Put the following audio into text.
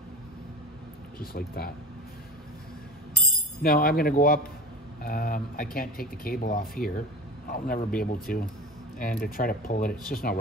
Just like that. Now I'm going to go up. I can't take the cable off here. I'll never be able to. And to try to pull it, it's just not